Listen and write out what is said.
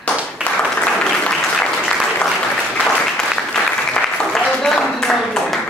Well done, Zenobia.